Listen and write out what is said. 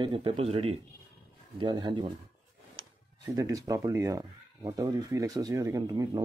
Make the peppers ready. They are the handy one. See that is properly, yeah. Whatever you feel excess here, you can remove it now.